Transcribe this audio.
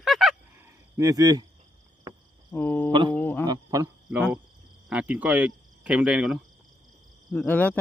นี่สิ โอ้ พอเนาะ เอา พอเนาะ เราหากินก้อยไข่มดแดงก่อนเนาะ แล้วแต่